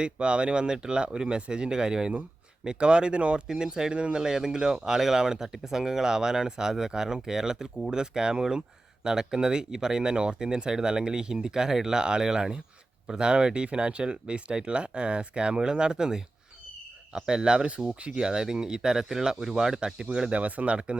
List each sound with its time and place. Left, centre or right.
0.0 s speech: right
3.4 s speech: centre
3.9 s speech: right
4.2 s speech: centre; by 20.9 s right